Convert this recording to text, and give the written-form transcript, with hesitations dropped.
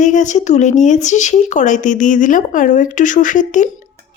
গেছে, তুলে নিয়েছি। সেই কড়াইতে দিয়ে দিলাম আরও একটু সর্ষের তেল।